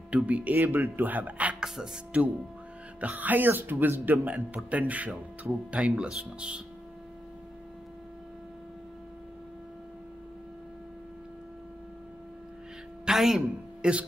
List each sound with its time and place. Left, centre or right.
0.1 s speech: right
3.0 s speech: right
13.0 s a sound: centre
13.8 s speech: centre